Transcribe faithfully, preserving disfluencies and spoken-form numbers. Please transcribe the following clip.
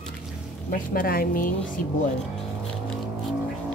Mas maraming sibol.